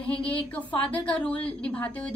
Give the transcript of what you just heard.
रहेंगे, एक फादर का रोल निभाते हुए।